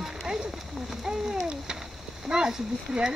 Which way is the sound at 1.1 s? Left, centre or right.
Right.